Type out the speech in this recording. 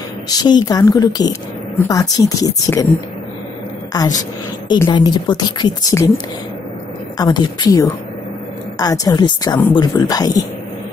সেই গানগুলোকে বাঁচিয়ে দিয়েছিলেন। আর এই লাইনের পথিকৃৎ ছিলেন আমাদের প্রিয় আজহারুল ইসলাম বুলবুল ভাই।